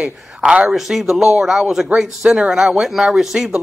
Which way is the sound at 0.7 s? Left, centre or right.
Centre.